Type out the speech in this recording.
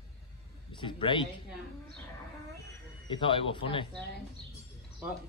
This is break. He thought it was funny. What?